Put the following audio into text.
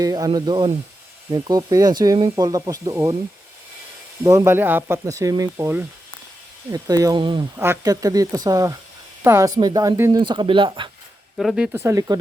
Ano doon. May coffee yan, swimming pool, tapos doon. Doon bali apat na swimming pool. Ito yung akyat ka dito sa taas, may daan din doon sa kabila. Pero dito sa likod.